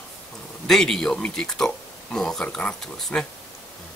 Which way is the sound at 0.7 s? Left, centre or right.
Centre.